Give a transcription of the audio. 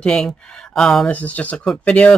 This is just a quick video.